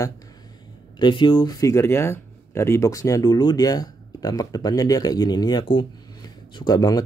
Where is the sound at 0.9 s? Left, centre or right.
Centre.